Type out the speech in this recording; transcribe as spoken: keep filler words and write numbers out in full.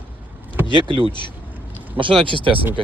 Є ключ. Машина чистесенька.